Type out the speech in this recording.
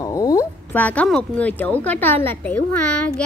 Và có một người chủ có tên là Tiểu Hoa.